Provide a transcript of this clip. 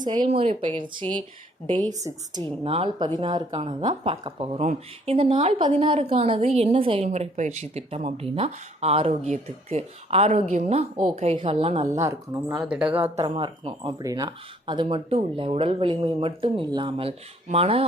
செயல்முறை பயிற்சி டே 16, நாள் 16க்கானது தான் பார்க்க போகிறோம். இந்த நாள் 16க்கானது என்ன செயல்முறை பயிற்சி திட்டம் அப்படின்னா, ஆரோக்கியத்துக்கு. ஆரோக்கியம்னா கைகால்லாம் நல்லா இருக்கணும், நல்லா திடகாத்திரமாக இருக்கணும் அப்படின்னா அது மட்டும் இல்லை, உடல் வலிமை மட்டும் இல்லாமல் மன